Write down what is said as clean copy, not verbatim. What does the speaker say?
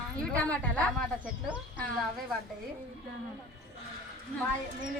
ఇవి టమాటాలా? టమాటా చెట్లు ఇవి అవే పడ్డాయి. మేము.